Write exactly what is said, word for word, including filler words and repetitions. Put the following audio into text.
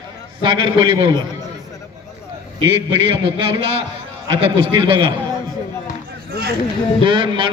सागर कोहली बरोबर. एक बढिया मुकाबला. आता कुस्तीच बघा, दोन.